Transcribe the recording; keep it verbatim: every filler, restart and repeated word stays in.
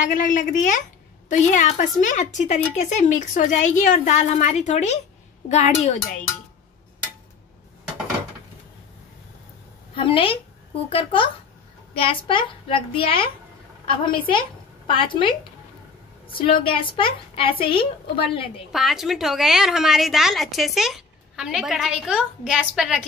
अलग अलग लग रही है, तो ये आपस में अच्छी तरीके से मिक्स हो जाएगी और दाल हमारी थोड़ी गाढ़ी हो जाएगी। हमने कुकर को गैस पर रख दिया है। अब हम इसे पाँच minute slow gas पर ऐसे ही उबलने देंगे। पाँच मिनट हो गए हैं और हमारी दाल अच्छे से, हमने कढ़ाई को गैस पर रख।